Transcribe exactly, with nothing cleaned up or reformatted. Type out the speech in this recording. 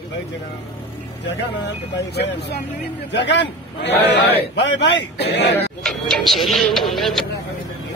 Bye Jagan. Jagan అంటే bye bye. Jagan bye bye.